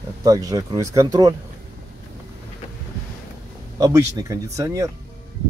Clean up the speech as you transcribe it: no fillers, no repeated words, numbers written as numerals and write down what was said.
Также круиз-контроль. Обычный кондиционер.